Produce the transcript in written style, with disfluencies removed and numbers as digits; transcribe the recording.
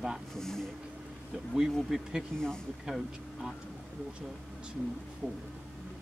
Back from Nick that we will be picking up the coach at 3:45.